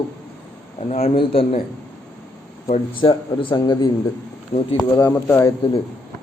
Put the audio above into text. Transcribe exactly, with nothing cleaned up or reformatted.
അൻആമിൽ തന്നെ പഠിച്ച ഒരു സംഗതിയുണ്ട്. നൂറ്റി ഇരുപതാമത്തെ ആയത്തിൽ.